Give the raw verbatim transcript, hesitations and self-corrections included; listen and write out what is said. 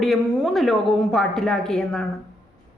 മൂന്ന് ലോകവും പാട്ടിലാക്കി എന്നാണ്.